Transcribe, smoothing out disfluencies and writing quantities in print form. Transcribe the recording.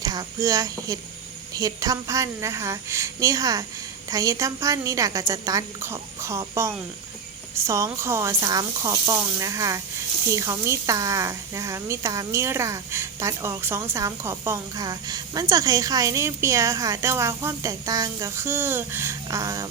ค่ะเพื่อเฮ็ดทำพันธุ์นะคะ นี่ค่ะ ถ้าเฮ็ดทำพันธุ์นิดาก็จะตัดขอป่อง 2 ข้อ 3 ข้อป่องนะคะ ที่เขามีตานะคะ มีตา มีราก ตัดออก 2-3 ข้อป่องค่ะ มันจะคล้ายๆเนเปียค่ะ แต่ว่าความแตกต่างก็คือ